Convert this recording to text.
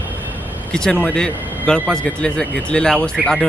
किचनमध्ये गळफास घेतलेल्या अवस्थेत आढळले.